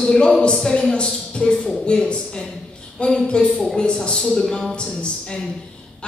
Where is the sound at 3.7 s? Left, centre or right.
Centre.